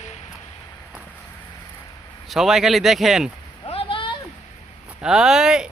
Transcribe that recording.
সবাই খালি দেখেন। এই।